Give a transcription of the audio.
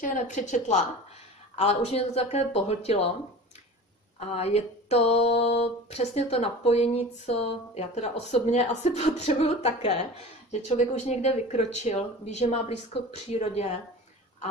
Nepřečetla, ale už mě to také pohltilo. A je to přesně to napojení, co já teda osobně asi potřebuju také, že člověk už někde vykročil, ví, že má blízko k přírodě.